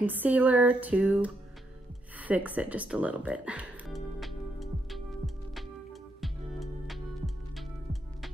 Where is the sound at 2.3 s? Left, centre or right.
Centre.